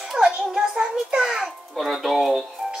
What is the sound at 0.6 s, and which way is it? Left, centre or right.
Speech, centre.